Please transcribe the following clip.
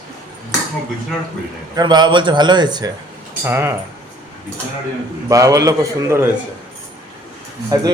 বিছানার খুলি নাই। কারণ বাবা বলছে ভালো হয়েছে। হ্যাঁ, বাবা বললো খুব সুন্দর হয়েছে। আর তুই।